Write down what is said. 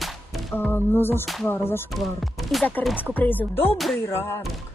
А, ну зашквар, зашквар. І за карибську кризу. Добрий ранок.